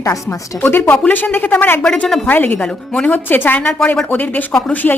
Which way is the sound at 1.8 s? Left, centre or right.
Centre.